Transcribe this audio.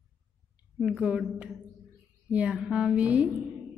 Good. यहाँ भी।